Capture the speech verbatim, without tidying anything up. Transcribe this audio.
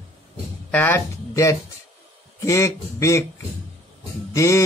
At, date, cake, bake, day.